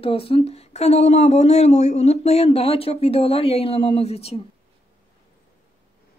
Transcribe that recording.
Olsun. Kanalıma abone olmayı unutmayın. Daha çok videolar yayınlamamız için.